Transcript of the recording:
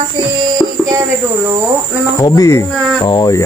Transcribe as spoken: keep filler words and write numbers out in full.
Si cewek dulu memang Hobi. Bunga. Oh iya.